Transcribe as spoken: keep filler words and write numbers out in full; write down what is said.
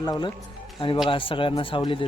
लावलं आणि बघा, आज सगळ्यांना सावली.